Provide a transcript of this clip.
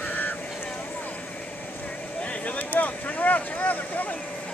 Hey, here they go. Turn around, turn around, they're coming.